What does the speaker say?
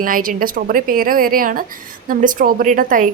ആയിട്ടുണ്ട്. സ്ട്രോബെറി പേര വേറെയാണ്, നമ്മുടെ സ്ട്രോബെറിയുടെ തൈ.